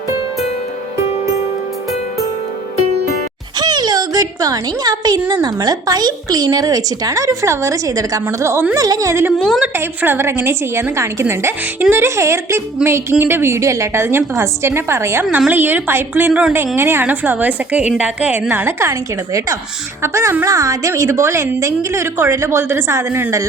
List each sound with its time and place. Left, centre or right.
3.6 s a sound: right
5.3 s speech: right
8.7 s a woman's voice: right
9.7 s a woman's voice: right
12.0 s a woman's voice: right
17.1 s a woman's voice: right
18.6 s a woman's voice: right